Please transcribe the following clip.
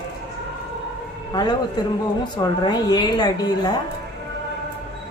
அளவு திரும்பவும் சொல்கிறேன். 7 அடியில்.